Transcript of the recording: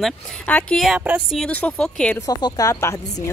Né? Aqui é a pracinha dos fofoqueiros, fofocar à tardezinha.